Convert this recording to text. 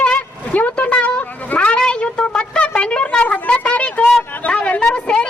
ಇವತ್ತು ನಾವು ನಾಳೆ ಇವತ್ತು ಮತ್ತೆ ಬೆಂಗಳೂರು ನಾವು 10ನೇ ತಾರೀಕು ನಾವೆಲ್ಲರೂ ಸೇರಿ.